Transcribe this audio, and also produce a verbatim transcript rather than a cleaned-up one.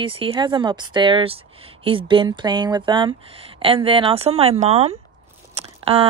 He has them upstairs. He's been playing with them. And then also my mom. Um,